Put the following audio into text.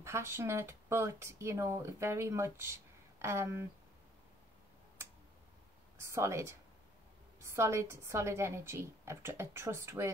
Passionate, but, you know, very much solid, solid, solid energy, a trustworthy.